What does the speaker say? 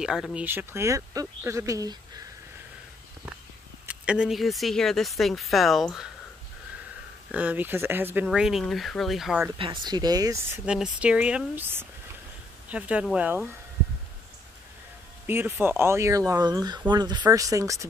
The Artemisia plant. Oh, there's a bee. And then you can see here this thing fell because it has been raining really hard the past few days. The Nasturtiums have done well. Beautiful all year long. One of the first things to